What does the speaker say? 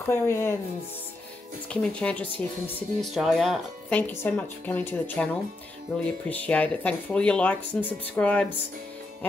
Aquarians, it's Kim Enchantress here from Sydney, Australia. Thank you so much for coming to the channel. Really appreciate it. Thanks for all your likes and subscribes.